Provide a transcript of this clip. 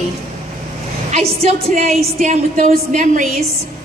I still today stand with those memories.